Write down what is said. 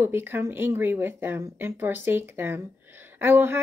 Will become angry with them and forsake them. I will hide.